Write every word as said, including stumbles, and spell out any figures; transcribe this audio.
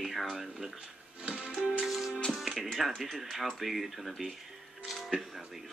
How it looks. Okay, this is how, this is how big it's gonna be. This is how big it's